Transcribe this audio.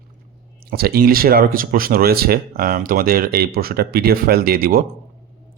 আচ্ছা, ইংলিশের আরও কিছু প্রশ্ন রয়েছে, তোমাদের এই প্রশ্নটা পিডিএফ ফাইল দিয়ে দিব।